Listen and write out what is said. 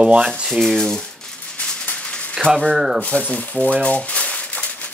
I want to cover or put some foil.